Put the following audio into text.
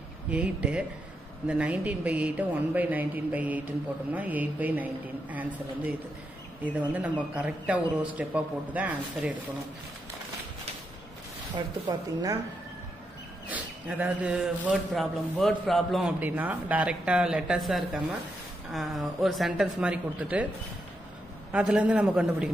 8. இந்த 19 by 8-ஐ 1 by 19 by 8ன்னு போட்டோம்னா 8 by 19 answer வந்து இது. இதை வந்து நம்ம கரெக்டாக ஒரு ஒரு ஸ்டெப்பாக போட்டு தான் ஆன்சர் எடுக்கணும். அடுத்து பார்த்தீங்கன்னா அதாவது word problem. Word problem அப்படின்னா டைரெக்டாக லெட்டர்ஸாக இருக்காமல் ஒரு சென்டென்ஸ் மாதிரி கொடுத்துட்டு அதுலேருந்து நம்ம கண்டுபிடிக்கணும்.